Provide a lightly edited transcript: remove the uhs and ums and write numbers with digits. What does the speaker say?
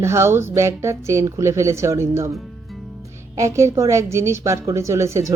House ব্যাগটার chain খুলে ফেলেছে অরিন্দম। একের পর এক জিনিস বার করে চলেছে।